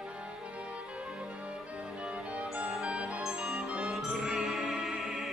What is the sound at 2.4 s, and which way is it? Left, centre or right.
Music, right.